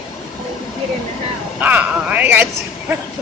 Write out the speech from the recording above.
When you get in the house. I ain't got time.